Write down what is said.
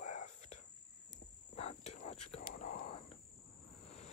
Left. Not too much going on.